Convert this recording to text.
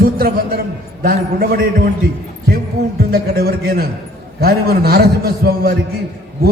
సూత్రబంధనం దానికి ఉండబడేటువంటి కెంపు ఉంటుంది అక్కడ ఎవరికైనా. కానీ మన నారసింహస్వామి వారికి.